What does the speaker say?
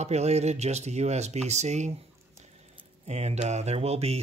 Populated just a USB-C, and there will be